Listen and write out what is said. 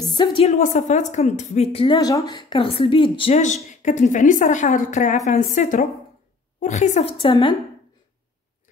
بزاف ديال الوصفات، كنظف به الثلاجة، كنغسل به الدجاج، كتنفعني صراحة هاد القريعه فيها نص لتر ورخيصه في الثمن.